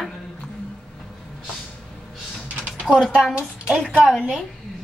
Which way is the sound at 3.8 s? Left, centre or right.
Right.